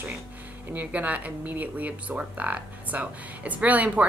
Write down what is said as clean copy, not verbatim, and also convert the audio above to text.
And you're gonna immediately absorb that. So it's really important.